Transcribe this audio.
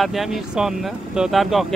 Ham ehsonni Xudo dargohiga.